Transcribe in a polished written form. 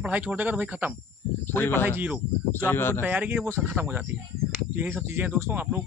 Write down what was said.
पढ़ाई छोड़ देगा तो भाई खत्म, पूरी पढ़ाई जीरो, जो आप लोगों ने तैयारी की है वो सब खत्म हो जाती है। तो यही सब चीज़ें हैं दोस्तों, आप लोग।